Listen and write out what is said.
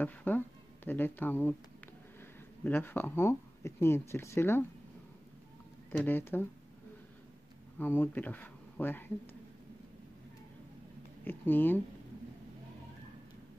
لفة، 3 عمود بلفة اهو، 2 سلسلة، 3 عمود بلفة، 1 2.